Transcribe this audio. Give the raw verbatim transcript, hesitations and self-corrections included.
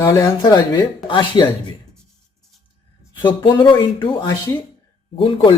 তাহলে অ্যান্সার আসবে আশি আসবে। সো পনেরো ইন্টু আশি গুণ করলে।